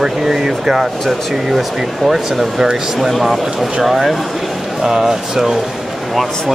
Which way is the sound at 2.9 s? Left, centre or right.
Centre.